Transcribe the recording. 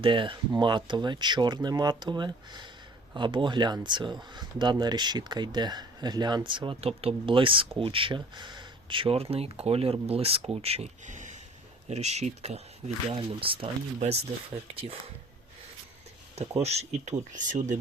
Йде матове, чорне матове або глянцеве. Дана решітка йде глянцева, тобто блискуча, чорний колір блискучий. Решітка в ідеальному стані, без дефектів. Також і тут всюди.